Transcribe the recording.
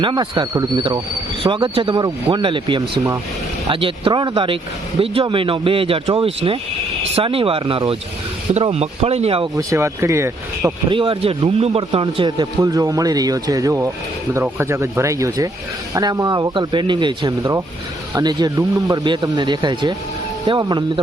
નમસ્કાર ખેડૂત મિત્રો, સ્વાગત છે તમારું ગોંડલ એપીએમસીમાં. આજે 3 તારીખ, બીજો મહિનો 2024ને શનિવારના રોજ મિત્રો, મગફળીની આવક વિશે વાત કરીએ તો ફરીવાર જે ડૂમ નંબર 3 છે તે ફૂલ જોવા મળી રહ્યો છે. જુઓ મિત્રો, ખચાખચ ભરાઈ ગયો છે અને આમાં વકલ પેન્ડિંગ છે મિત્રો. અને જે ડૂમ નંબર 2 તમને દેખાય છે તેમાં પણ મિત્રો.